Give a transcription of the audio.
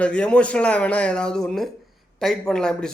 எமோஷ்னலாக வேணால் ஏதாவது ஒன்று டைட் பண்ணலாம். எப்படி?